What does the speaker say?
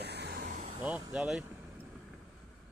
No, ďalej.